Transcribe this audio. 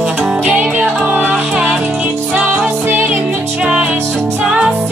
Gave you all I had and you tossed it in the trash. You tossed.